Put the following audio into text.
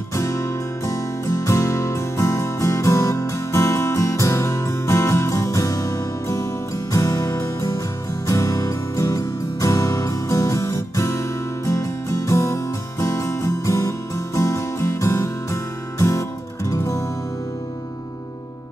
(no speech)